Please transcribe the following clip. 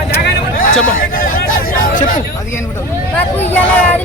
చెప్పు చెప్పు. మాకు ఇయ్యాల.